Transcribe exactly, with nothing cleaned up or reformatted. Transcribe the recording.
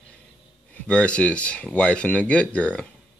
Versus wifing a good girl.